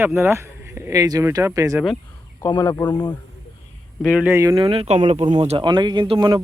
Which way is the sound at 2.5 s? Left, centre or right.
Left.